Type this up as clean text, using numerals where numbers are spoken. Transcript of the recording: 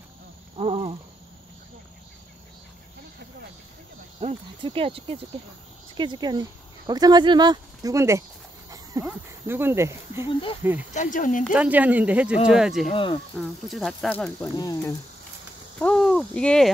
어. 응, 줄게, 줄게, 줄게. 줄게, 줄게, 언니. 걱정하지 마. 누군데? 어? 누군데? 누군데? 짠지 언니인데? 짠지 언니인데 해줘야지. 어. 고추 다 따가고 언니. 응. 어, 이게.